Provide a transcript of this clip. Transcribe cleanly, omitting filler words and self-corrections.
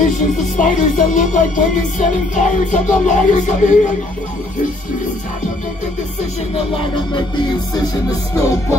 The spiders that look like women setting fire to the liars of the It's time to make a decision, the line or make the incision, the snowball.